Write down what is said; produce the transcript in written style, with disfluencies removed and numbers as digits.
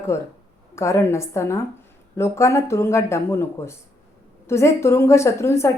कर. कारण नसताना लोकांना तुरुंगात डांबू नकोस. तुझे तुरुंग शत्रूंसाठी.